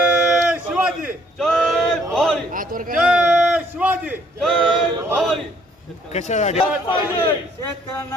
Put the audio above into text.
जय शिवाजी, जय भवानी, जय शिवाजी, जय भवानी. कशासाठी? शेतकऱ्यांना.